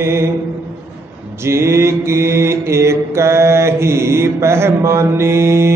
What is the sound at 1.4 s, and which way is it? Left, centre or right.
Mantra, right.